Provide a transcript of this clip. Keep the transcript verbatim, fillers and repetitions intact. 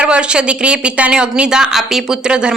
વર્ષીય દીકરીએ પિતાને અગ્નિદાહ આપી પુત્ર ધર્મ.